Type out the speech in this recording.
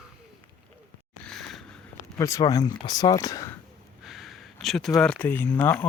Volkswagen Passat четвертий на